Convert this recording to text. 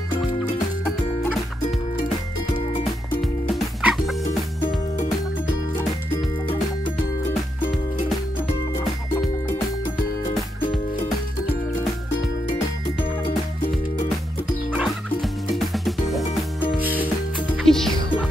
Hijo.